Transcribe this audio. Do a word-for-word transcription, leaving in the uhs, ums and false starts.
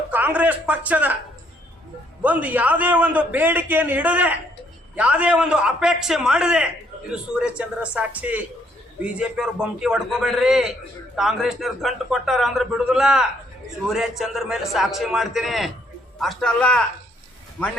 ಕಾಂಗ್ರೆಸ್ ಪಕ್ಷದ ಒಂದು ಯಾವುದೇ ಒಂದು ಬೇಡಿಕೆಯನ್ನು ಇಡದೆ, ಯಾವುದೇ ಒಂದು ಅಪೇಕ್ಷೆ ಮಾಡದೆ, ಇದು ಸೂರ್ಯಚಂದ್ರ ಸಾಕ್ಷಿ. ಬಿಜೆಪಿ ಅವ್ರು ಬೊಂಕಿ ಹೊಡ್ಕೋಬೇಡ್ರಿ. ಕಾಂಗ್ರೆಸ್ನವ್ರು ಗಂಟು ಕೊಟ್ಟಾರ ಅಂದ್ರೆ ಬಿಡುದಿಲ್ಲ. ಸೂರ್ಯಚಂದ್ರ ಮೇಲೆ ಸಾಕ್ಷಿ ಮಾಡ್ತೀನಿ. ಅಷ್ಟಲ್ಲ, ಮೊನ್ನೆ.